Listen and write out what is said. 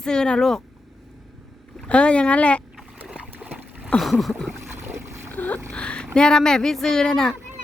ซื้อนะลูก เออ อย่างนั้นแหละ เนี่ยทำแบบพี่ซื้อนั่นน่ะ